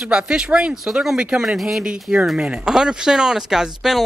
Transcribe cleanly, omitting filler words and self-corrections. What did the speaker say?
By Fishbrain, so they're gonna be coming in handy here in a minute. 100% honest, guys, it's been a